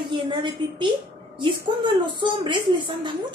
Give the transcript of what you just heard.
Llena de pipí. Y es cuando a los hombres les anda mucho.